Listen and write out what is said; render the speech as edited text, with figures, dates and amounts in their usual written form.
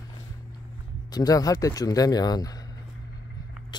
김장할 때쯤 되면.